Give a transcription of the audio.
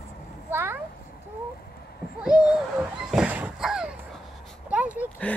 1, 2, 3. Geldik.